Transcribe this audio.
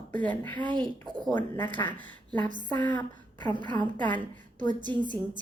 เตือนให้ทุกคนนะคะ รับทราบพร้อมๆกันตัวจริงเสียงจริง